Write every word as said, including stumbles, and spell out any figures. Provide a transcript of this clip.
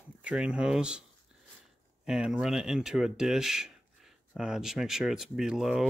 Drain hose and run it into a dish. Uh, just make sure it's below.